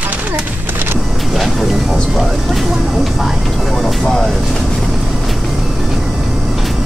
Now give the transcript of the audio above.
Backward impulse buy. 2105. 2105.